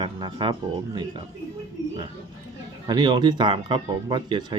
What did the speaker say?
กันนะครับผมนี่ครับ นะ อันนี้องค์ที่3ครับผมวัดเกียรติชัย